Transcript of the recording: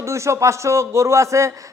200 500 গরু আছে।